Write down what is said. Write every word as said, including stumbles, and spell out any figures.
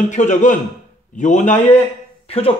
표적은 요나의 표적.